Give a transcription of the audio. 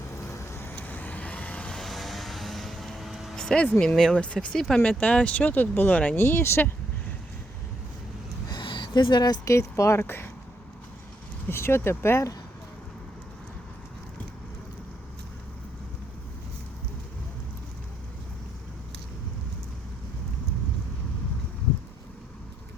Все змінилося. Всі пам'ятають, що тут було раніше. Де зараз скейт-парк. І що тепер?